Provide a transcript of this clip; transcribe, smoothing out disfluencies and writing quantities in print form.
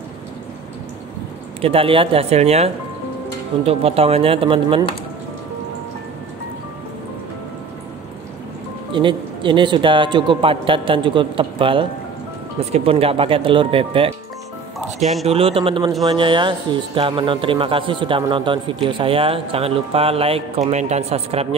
Kita lihat hasilnya untuk potongannya teman-teman. Ini sudah cukup padat dan cukup tebal meskipun nggak pakai telur bebek. Sekian dulu teman-teman semuanya ya. Sudah menonton, terima kasih sudah menonton video saya. Jangan lupa like, komen, dan subscribe-nya.